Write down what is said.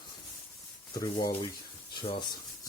Тривалий час.